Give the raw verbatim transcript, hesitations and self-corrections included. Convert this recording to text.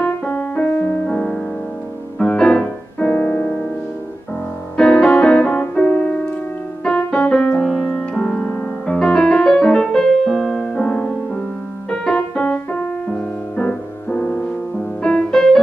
(no speech)